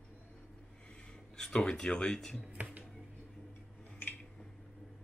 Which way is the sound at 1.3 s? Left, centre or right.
Centre.